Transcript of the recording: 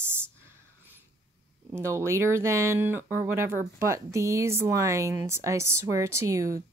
No later than or whatever, but these lines, I swear to you,